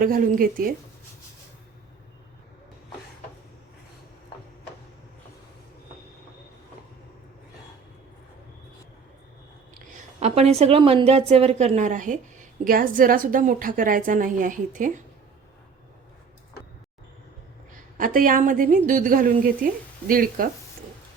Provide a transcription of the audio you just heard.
घालून घेते. आपण हे सगळं मंद आचेवर करणार आहे. गॅस जरासुद्धा मोठा करायचा नाही आहे इथे. आता यामध्ये मी दूध घालून घेते 1.5 कप.